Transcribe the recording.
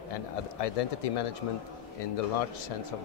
And identity management in the large sense of